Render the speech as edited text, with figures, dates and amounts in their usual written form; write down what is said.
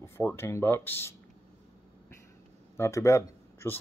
14 bucks. Not too bad. Just